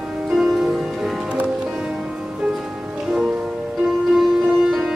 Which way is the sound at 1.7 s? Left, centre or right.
Centre.